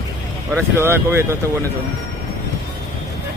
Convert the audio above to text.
Ahora sí lo da el COVID, todo está bueno eso.